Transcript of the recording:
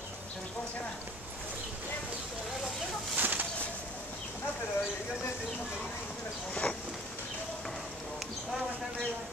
¿Pero cómo se llama? No, pero yo sé de uno que viene ahí. Ahora más tarde.